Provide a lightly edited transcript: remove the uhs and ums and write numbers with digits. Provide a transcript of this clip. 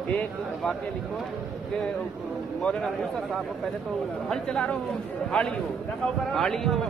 एक वाक़या लिखो कि मौलाना मूसा साहब पहले तो हल चला रहा हो, हाड़ी हो।